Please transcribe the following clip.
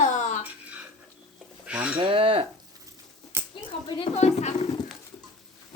หอมแท้ ยิ่งเข้าไปในโทรศัพท์